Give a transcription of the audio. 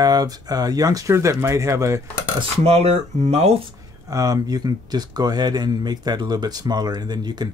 Have a youngster that might have a smaller mouth, you can just go ahead and make that a little bit smaller, and then you can